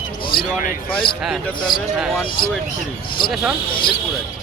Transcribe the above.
0185 3 7 1283। Location? Mirpur 1।